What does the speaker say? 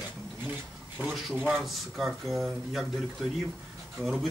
Тому прошу вас, як директорів, робити.